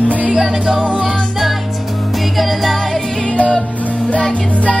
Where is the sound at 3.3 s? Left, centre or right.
Left.